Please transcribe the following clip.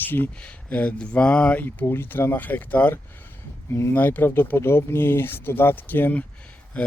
2,5 litra na hektar. Najprawdopodobniej z dodatkiem.